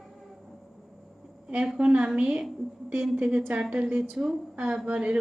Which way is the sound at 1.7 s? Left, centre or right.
Right.